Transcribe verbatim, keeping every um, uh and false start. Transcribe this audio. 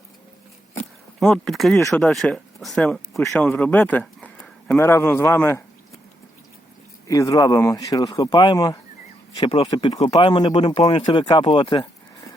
Ну от підкажіть, що далі з цим кущом зробити. А ми разом з вами і зробимо. Чи розкопаємо, чи просто підкопаємо, не будемо повністю викапувати.